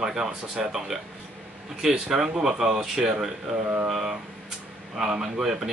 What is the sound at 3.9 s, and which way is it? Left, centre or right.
Speech, centre.